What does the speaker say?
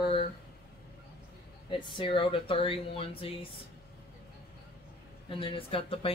It's 0 to 3 onesies. And then it's got the